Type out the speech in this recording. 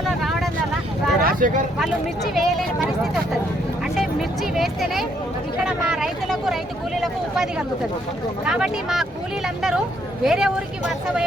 రావడం ద్వారా వాళ్ళు మిర్చి వేయలేని పరిస్థితి వస్తుంది. అంటే మిర్చి వేస్తేనే ఇక్కడ మా రైతులకు, రైతు కూలీలకు ఉపాధి కలుగుతుంది. కాబట్టి మా కూలీలందరూ వేరే ఊరికి వలస.